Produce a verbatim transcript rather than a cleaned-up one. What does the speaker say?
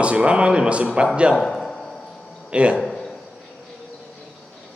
Masih lama nih, masih empat jam. Iya.